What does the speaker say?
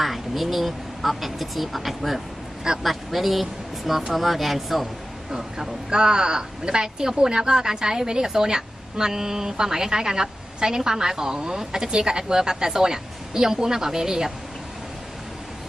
The meaning of adjective or adverb. But very is more formal than so. อ๋อครับผมก็ผมจะไปที่เขาพูดนะครับก็การใช้ very กับ so เนี่ยมันความหมายคล้ายๆกันครับ ใช้เน้นความหมายของ adjective กับ adverb ครับแต่ so เนี่ยนิยมพูดมากกว่า very ครับ。